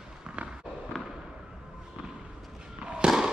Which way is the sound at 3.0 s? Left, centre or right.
Centre.